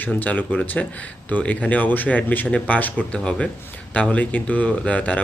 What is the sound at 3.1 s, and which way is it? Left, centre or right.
Speech, centre.